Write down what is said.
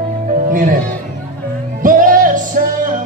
Nih, Ren. Bersama.